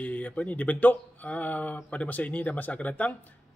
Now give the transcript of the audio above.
apa ni, dibentuk pada masa ini dan masa akan datang.